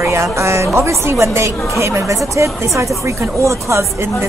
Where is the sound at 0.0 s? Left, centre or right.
Right.